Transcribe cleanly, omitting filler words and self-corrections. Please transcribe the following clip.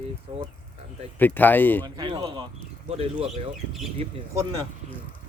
โซดตามใจ พริกไทย เหมือนใครลวกเหรอ บ่ได้ลวกแล้วดิบๆนี่ คนน่ะ อืม